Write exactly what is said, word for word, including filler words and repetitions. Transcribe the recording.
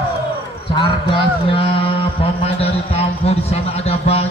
Cerdasnya pemain dari Tampo di sana ada.